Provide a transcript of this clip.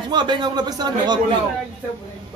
Mo abenga kuna, apesanga numéro ya Queen.